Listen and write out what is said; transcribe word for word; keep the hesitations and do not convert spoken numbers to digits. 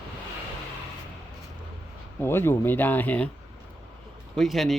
โอ้อยู่ไม่ได้แฮะ อุ้ยแค่นี้